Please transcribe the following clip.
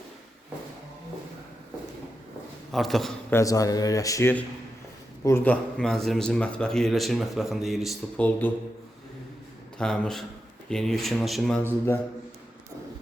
Artıq bəzi ailələr yaşayır. Burada mənzilimizin mətbəxi yerləşir. Mətbəxin də yeri istipoldur. Təmir yeni yekunlaşır mənzildə.